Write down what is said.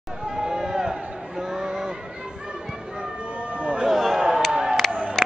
No.